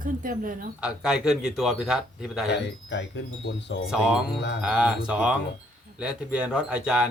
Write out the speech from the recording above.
ขึ้นเต็มเลยเนาะ อ่ะใกล้ขึ้นกี่ตัวพิทัศน์ที่พิทัศน์เห็น ไก่ขึ้นข้างบนสอง สอง แต่อยู่ข้างล่างไม่รู้ สอง กี่ตัว และทะเบียนรถอาจารย์